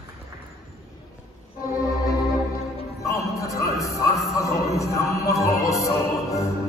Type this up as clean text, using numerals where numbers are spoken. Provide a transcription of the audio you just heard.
Non potrai farfallon amoroso.